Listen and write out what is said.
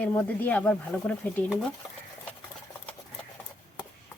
এর মধ্যে দিয়ে আবার ভালো করে ফেটিয়ে নেব।